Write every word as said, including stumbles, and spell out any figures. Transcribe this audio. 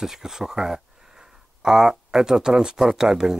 Сухая. А это транспортабельно.